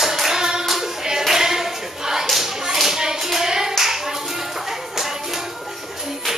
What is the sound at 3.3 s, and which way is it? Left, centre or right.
Hands, centre.